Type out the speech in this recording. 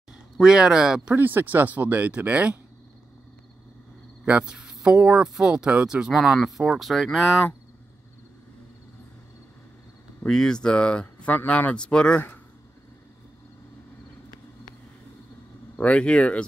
We had a pretty successful day today. Got 4 full totes. There's one on the forks right now. We used the front mounted splitter. Right here is